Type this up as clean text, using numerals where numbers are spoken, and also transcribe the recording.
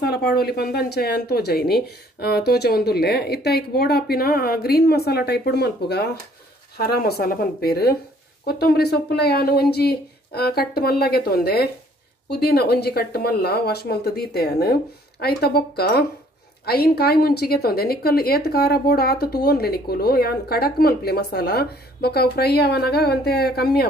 ಮಸಾಲ ಪಾಡೋಲಿ ಪಂದ ಅಂಚ ಯಾನ್ ತೋಜೈನಿ ತೋಜ ಒಂದುಲ್ಲೆ. ಇತ್ತ ಐಕ್ ಬೋಡಾಪಿನ ಗ್ರೀನ್ ಮಸಾಲ ಟೈಪ್ ಮಲ್ಪುಗ ಹರ ಮಸಾಲ ಪನ್ಪೇರು. ಕೊತ್ತಂಬರಿ ಸೊಪ್ಪುಲ ಯಾನು ಒಂಜಿ ಕಟ್ಟು ಮಲ್ಲಗೆ ತೊಂದೆ, ಪುದೀನ ಒಂಜಿ ಕಟ್ಟು ಮಲ್ಲ ವಾಶ್ ಮಲ್ತ ದೀತೆ ಯಾನು. ಐತ ಬೊಕ್ಕ ಐನ್ ಕಾಯಿ ಮುಂಚಿಗೆ ತೊಂದೆ. ನಿಕ್ಕಲ್ ಏತ್ ಖಾರ ಬೋಡ ಆತು ತೂವೊನ್ಲೆ ನಿಕ್ಕುಲು ಯಾನ್ ಕಡಕ್ ಮಲ್ಪಲೆ ಮಸಾಲ ಬೊಕ್ಕ ಫ್ರೈ ಆವನಾಗ ಅಂತೆ ಕಮ್ಮಿ.